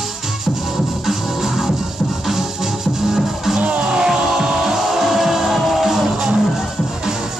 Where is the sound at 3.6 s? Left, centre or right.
Right.